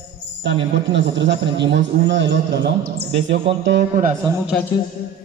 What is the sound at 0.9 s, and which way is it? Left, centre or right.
A man's voice, right.